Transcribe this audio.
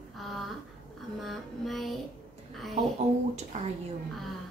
How old are you?